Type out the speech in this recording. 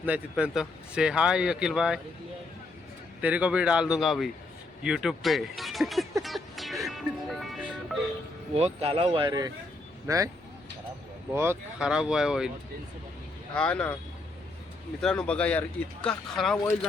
नाही तिथपर्यंत. से हाय अखिल भाई, तेरे को भी डाल दूंगा अभी यूट्यूब पे. बहुत काला हुआ है रे. नहीं, बहुत खराब हुआ है ऑयल. हा ना मित्रांनो, बघा यार, इतका खराब ऑइल.